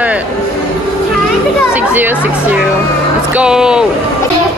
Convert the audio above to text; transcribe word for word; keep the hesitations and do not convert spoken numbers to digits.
Six zero six zero. Let's go.